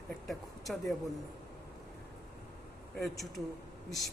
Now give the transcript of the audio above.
একটা খোঁচা দিয়ে বলল, এ ছোট।